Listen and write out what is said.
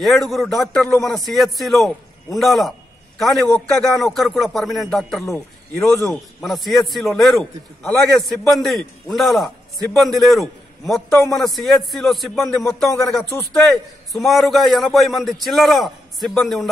7 డాక్టర్లు మన సిహెచ్సిలో ఉండాలా, కానీ ఒక్కగానొక్కరు కూడా పర్మనెంట్ డాక్టర్లు ఈరోజు మన సిహెచ్సిలో లేరు. అలాగే సిబ్బంది ఉండాలా, సిబ్బంది లేరు. మొత్తం మన సిహెచ్సిలో సిబ్బంది మొత్తం కనుక చూస్తే సుమారుగా 80 మంది చిల్లర సిబ్బంది ఉండాలి.